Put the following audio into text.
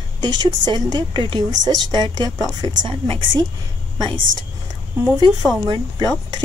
They should sell their produce such that their profits are maximized. Moving forward, Block 3.